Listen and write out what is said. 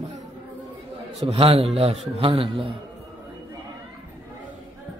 सुभान अल्लाह, सुभान अल्लाह।